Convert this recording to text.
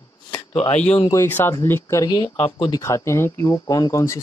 तो आइए उनको एक साथ लिख करके आपको दिखाते हैं कि वो कौन कौन सी।